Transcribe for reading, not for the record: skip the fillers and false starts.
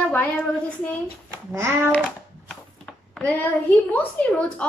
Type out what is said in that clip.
Why I wrote his name? Now, well, he mostly wrote